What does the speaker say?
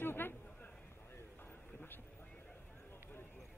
S'il vous plaît.